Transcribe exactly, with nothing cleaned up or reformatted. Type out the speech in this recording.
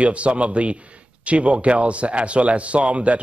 Of some of the Chibok girls, as well as some that